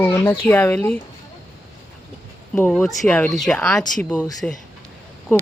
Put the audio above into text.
નથી આવેલી, બહુ ઓછી આવેલી છે, આછી બહુ છે.